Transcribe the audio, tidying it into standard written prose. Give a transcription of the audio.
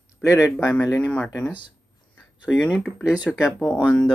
Played it by Melanie Martinez. So you need to place your capo on the